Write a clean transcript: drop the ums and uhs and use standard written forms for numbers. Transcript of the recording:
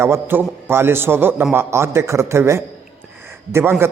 ಯಾವತ್ತೂ ಪಾಲಿಸೋದು ನಮ್ಮ ಆದ್ಯ ಕರ್ತವ್ಯ. ದಿವಂಗತ.